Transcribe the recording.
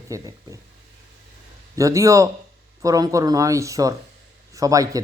কে দেখবে? যদিও পরম করুণা ঈশ্বর সবাইকে।